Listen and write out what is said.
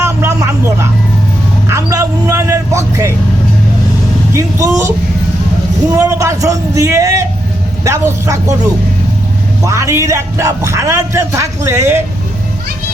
আমরা মানব না। আমরা উন্নয়নের পক্ষে, কিন্তু পুনর্বাসন দিয়ে ব্যবস্থা করুক। বাড়ির একটা ভাড়াটে থাকলে।